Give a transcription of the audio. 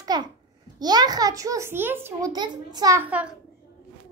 Я хочу съесть вот этот сахар.